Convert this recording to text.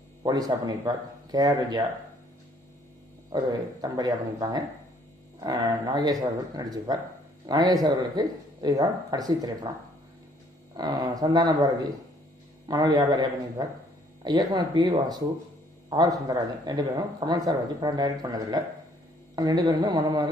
போலீஸாக பண்ணியிருப்பார். KR Vijaya ஒரு தம்பதியாக பண்ணியிருப்பாங்க. நாகேஷ் அவர்கள் நடிச்சிருப்பார். நாகேஷ் அவர்களுக்கு இதுதான் கடைசி திரைப்படம். சந்தான பாரதி மணல் வியாபாரியாக பண்ணியிருப்பார். இயக்குனர் பி வாசு, ஆர் சுந்தரராஜன் ரெண்டு பேரும் கமல் சார் வச்சு படம் டைரக்ட் பண்ணதில்லை. அந்த ரெண்டு பேருமே முத முதல்ல.